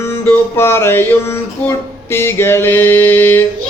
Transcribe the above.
എന്തു പറയും കുട്ടികളെ?